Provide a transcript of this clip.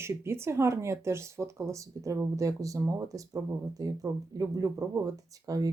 Ще піци гарні, я теж сфоткала собі, треба буде якось замовити, спробувати. Я люблю пробувати цікаві.